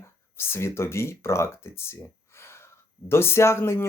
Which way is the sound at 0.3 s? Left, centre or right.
Left.